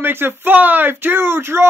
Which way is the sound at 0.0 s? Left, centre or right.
Right.